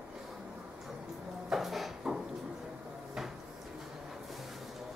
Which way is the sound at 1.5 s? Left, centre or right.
Centre.